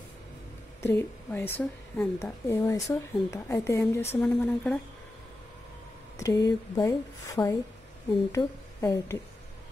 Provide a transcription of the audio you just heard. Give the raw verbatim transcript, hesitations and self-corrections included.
Three వయసు ఎంత, ఏ వయసు ఎంత? అయితే ఏం చేస్తామండి మనం ఇక్కడ three by five into eighty.